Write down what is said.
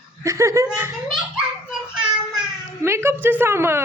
मेकअपचं सामान.